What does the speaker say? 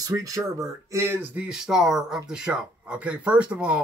Sweet Sherbet is the star of the show. Okay, first of all,